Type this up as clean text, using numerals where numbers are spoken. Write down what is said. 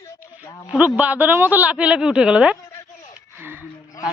পুরো বাদরের মতো লাফিয়ে লাফিয়ে উঠে গেল দেখ।